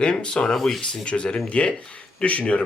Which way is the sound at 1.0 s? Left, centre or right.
Left.